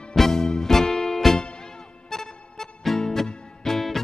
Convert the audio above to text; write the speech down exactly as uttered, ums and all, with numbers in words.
(no speech)